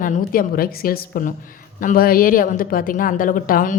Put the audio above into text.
நான் 150 ரூபாய்க்கு சேல்ஸ் பண்ணுவோம். நம்ம ஏரியா வந்து பார்த்திங்கன்னா அந்தளவுக்கு டவுன்.